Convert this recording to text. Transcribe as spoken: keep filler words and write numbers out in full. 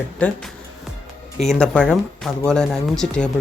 എട്ട് ഈന്തപ്പഴം, അതുപോലെ തന്നെ അഞ്ച് ടേബിൾ.